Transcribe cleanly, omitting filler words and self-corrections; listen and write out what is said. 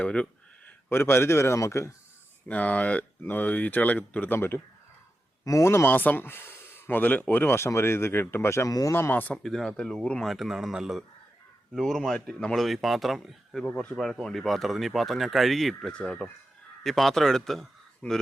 ഒരു പരിധി വരെ നമുക്ക് ഈച്ചകളെ തുരത്താൻ പറ്റും. 3 മാസം മുതൽ 1 വർഷം വരെ ഇത് കിട്ടും. പക്ഷേ 3-ാം മാസം ഇതിനകത്ത് ലൂറ് മാറ്റുന്നതാണ് നല്ലത്. ലൂറ് മാറ്റി നമ്മൾ ഈ പാത്രം ഇപ്പോൾ കുറച്ച് പഴക്കമുണ്ട് ഈ പാത്രത്തിന്. ഈ പാത്രം ഞാൻ കഴുകിയിട്ട് വെച്ചതാണ് കേട്ടോ. ഈ പാത്രം എടുത്ത് ഒരു